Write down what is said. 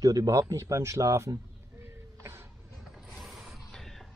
Stört überhaupt nicht beim Schlafen.